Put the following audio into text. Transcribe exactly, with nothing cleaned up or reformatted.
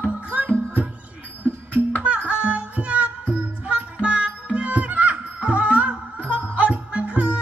ขึ้น มาเอ่ยย้ำชักปากยืนอ๋อ คงอดมาคื